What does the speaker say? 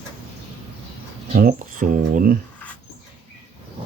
60